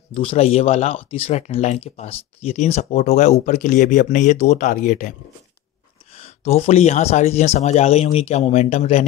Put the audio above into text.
दूसरा ये वाला और तीसरा ट्रेंड लाइन के पास। ये तीन सपोर्ट हो गए। ऊपर के लिए भी अपने ये दो टारगेट हैं। तो होपफुली यहाँ सारी चीज़ें समझ आ गई होंगी क्या मोमेंटम रहने।